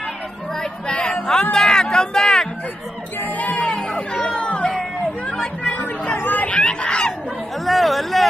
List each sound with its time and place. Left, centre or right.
0.6 s a sound: left
3.2 s music: left
3.6 s music: left
5.2 s chatter: left
6.1 s chatter: left
6.4 s chatter: left
7.6 s a sound: centre